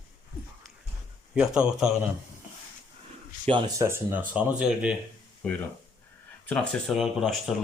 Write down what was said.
Yataq otağının yan hissəsindən sanuzerdir. Buyurun. Bütün aksesuarlar quraşdırılıb.